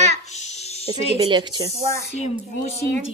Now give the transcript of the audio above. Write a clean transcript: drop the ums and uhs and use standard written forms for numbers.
Если тебе легче. 7, 8,